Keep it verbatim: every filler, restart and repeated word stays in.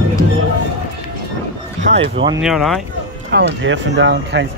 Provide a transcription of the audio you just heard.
Hi everyone, you alright? Alan here from Darling Kane's.